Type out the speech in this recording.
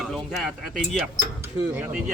ลงใช่เอาตีนเหยียบ คือ เอาตีนเหยียบ